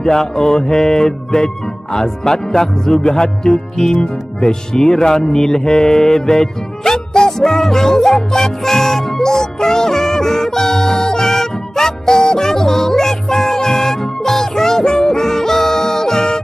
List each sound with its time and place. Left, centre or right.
0.0 s music: centre
1.9 s speech: centre
4.0 s music: left